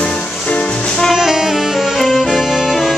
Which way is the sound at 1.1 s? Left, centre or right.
Centre.